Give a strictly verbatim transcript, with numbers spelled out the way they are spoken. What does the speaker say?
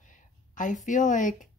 I feel like